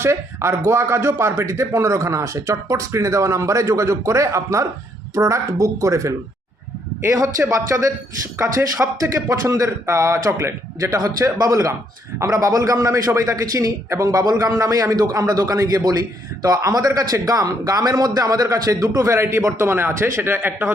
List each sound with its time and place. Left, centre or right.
0.0 s a man's voice: right